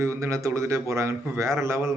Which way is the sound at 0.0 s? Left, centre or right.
Right.